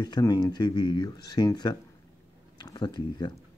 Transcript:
Direttamente i video senza fatica.